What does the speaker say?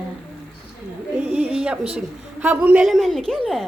İyi, iyi, iyi yapmışsın. Ha bu melemenlik hele.